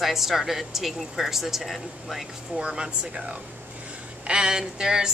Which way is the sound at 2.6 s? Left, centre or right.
Centre.